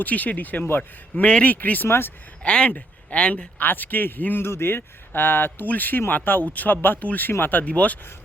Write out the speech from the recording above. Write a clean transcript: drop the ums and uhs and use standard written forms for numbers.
25শে December, merry Christmas. And আজকে হিন্দুদের তুলসী মাতা উৎসব বা তুলসী মাতা দিবস।